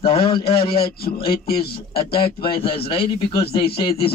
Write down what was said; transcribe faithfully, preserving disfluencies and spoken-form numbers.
The whole area, it is attacked by the Israeli because they say this.